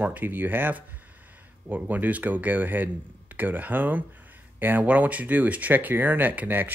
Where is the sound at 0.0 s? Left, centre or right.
Right.